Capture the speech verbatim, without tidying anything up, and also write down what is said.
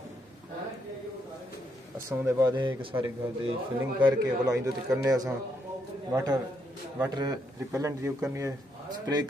असां उंदे बाद है कि सारे घर दी फिलिंग करके भला इंदे ते करने असां water water repellent use करनी है, स्प्रे।